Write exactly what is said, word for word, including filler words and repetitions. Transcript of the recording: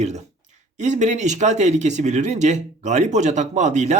Girdi. İzmir'in işgal tehlikesi belirince Galip Hoca takma adıyla.